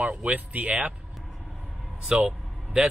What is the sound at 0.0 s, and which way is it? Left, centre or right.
Speech, right.